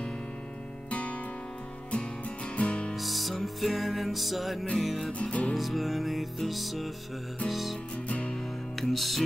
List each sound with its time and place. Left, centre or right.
0.8 s music: left
2.5 s music: left
3.0 s music: centre
5.2 s music: left
5.5 s music: centre
8.1 s music: left
8.8 s music: centre